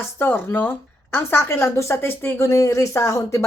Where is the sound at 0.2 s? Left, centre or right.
Left.